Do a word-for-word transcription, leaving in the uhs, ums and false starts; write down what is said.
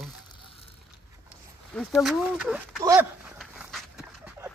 Ishtamu.